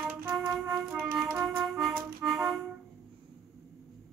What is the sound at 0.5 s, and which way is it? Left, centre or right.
Music, centre.